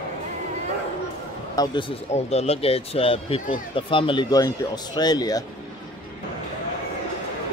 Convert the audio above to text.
Now this is all the luggage, people, the family going to Australia.